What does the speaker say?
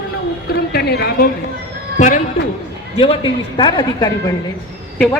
उपक्रम त्याने राबवले, परंतु जेव्हा ते विस्तार अधिकारी बनले तेव्हा.